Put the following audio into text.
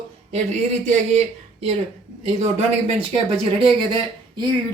ಈ ರೀತಿಯಾಗಿ ಇದು ಡೊಣಗಿ ಮೆಣಸಿನ್ಕಾಯಿ ಬಜ್ಜಿ ರೆಡಿಯಾಗಿದೆ. ಈ.